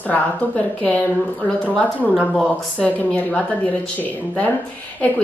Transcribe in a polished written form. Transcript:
Perché l'ho trovato in una box che mi è arrivata di recente e